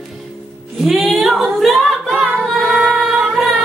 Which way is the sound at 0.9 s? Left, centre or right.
Centre.